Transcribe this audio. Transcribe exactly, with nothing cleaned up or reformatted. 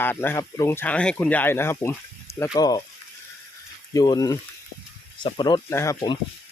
าดนะครับลงช้างให้คุณยายนะครับ ผมแล้วก็ โยน สับปะรดนะครับ ผม